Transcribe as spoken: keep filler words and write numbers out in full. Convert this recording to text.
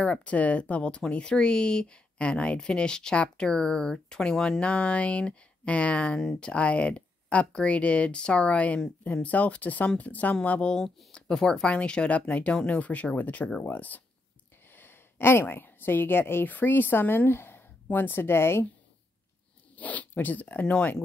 Up to level twenty-three, and I had finished chapter twenty-one nine, and I had upgraded Sarai himself to some, some level before it finally showed up, and I don't know for sure what the trigger was. Anyway, so you get a free summon once a day, which is annoying.